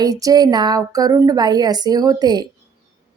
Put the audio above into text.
आईचे नाव करुंडबाई असे होते.